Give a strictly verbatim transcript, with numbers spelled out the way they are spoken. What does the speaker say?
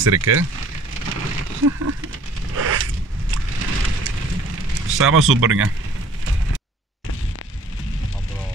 இருக்கு. செம சூப்பருங்க. அப்புறம்.